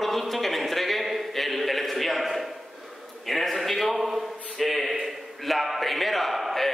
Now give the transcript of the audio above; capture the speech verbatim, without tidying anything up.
Producto que me entregue el, el estudiante. Y en ese sentido, eh, la primera... Eh,